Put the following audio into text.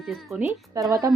చేసుకొని తర్వాత.